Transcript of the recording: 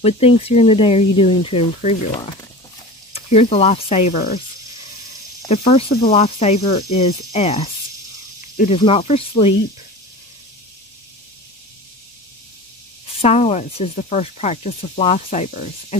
What things during the day are you doing to improve your life? Here's the lifesavers. The first of the lifesaver is S. It is not for sleep. Silence is the first practice of lifesavers. And